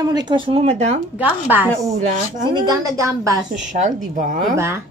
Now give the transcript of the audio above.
Anong request mo, madam? Gambas. Na ulam. Sinigang na gambas. Social, di ba? Diba?